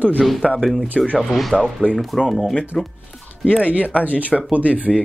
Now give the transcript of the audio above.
O jogo tá abrindo aqui, eu já vou dar o play no cronômetro. E aí a gente vai poder ver